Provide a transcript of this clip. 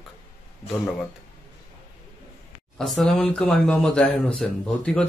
ধন্যবাদ। আসসালামু আলাইকুম, আমি মোহাম্মদ রায়হান হোসেন। ভৌতিকতা।